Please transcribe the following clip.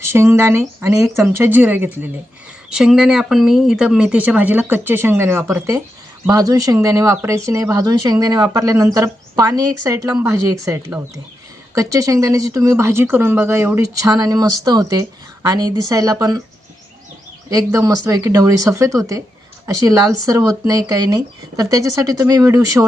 शेंगदाणे आणि एक चमचा जिरं घेतलेले. शेंगदाणे आपण मी इथं मेथीच्या भाजीला कच्चे शेंगदाणे वापरते, भाजून शेंगदाणे वापरायचे नाही. भाजून शेंगदाणे वापरल्यानंतर पाणी एक साईडला, भाजी एक साईडला होते. कच्च्या शेंगदाण्याची तुम्ही भाजी करून बघा, एवढी छान आणि मस्त होते आणि दिसायला पण एकदम मस्तपैकी ढवळी सफेद होते, अशी लालसर होत नाही, काही नाही. तर त्याच्यासाठी तुम्ही व्हिडिओ शेवट.